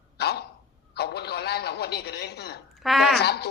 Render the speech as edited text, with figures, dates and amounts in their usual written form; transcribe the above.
เอา เข้าบนเข้าล่างละงวดนี้ก็เลย ค่ะ แต่สามตั